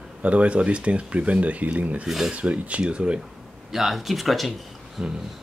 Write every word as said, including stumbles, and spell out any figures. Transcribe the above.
Otherwise, all these things prevent the healing. You see, that's very itchy also, right? Yeah, he keeps scratching. Mm.